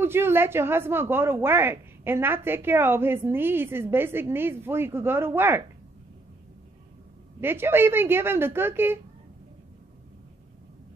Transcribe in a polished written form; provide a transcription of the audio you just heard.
Would you let your husband go to work and not take care of his needs, his basic needs, before he could go to work? Did you even give him the cookie?